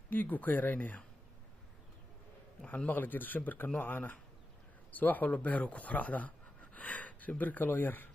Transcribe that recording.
Dhiigguu ka yaraynaya. Waxaan maqli jiray shimbirka noocaan ah subax walba beeruu ku quraacdaa, shimbir kaloo yar.